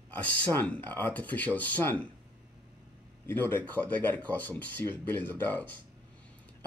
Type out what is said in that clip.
A sun, an artificial sun. You know, they got to cost some serious billions of dollars.